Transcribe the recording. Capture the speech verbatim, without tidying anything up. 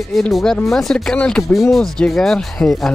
El lugar más cercano al que pudimos llegar eh, a